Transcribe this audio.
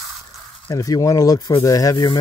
And if you want to look for the heavier